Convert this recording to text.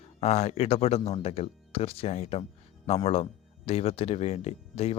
ഇടപെടുന്നുണ്ടെങ്കിൽ തീർച്ചയായിട്ടും നമ്മളും ദൈവത്തിന് വേണ്ടി ദൈവ.